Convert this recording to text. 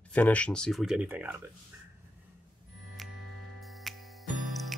Finish and see if we get anything out of it.